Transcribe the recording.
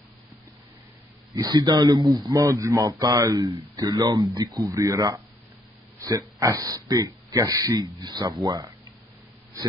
Et c'est dans le mouvement du mental que l'homme découvrira cet aspect caché du savoir, cet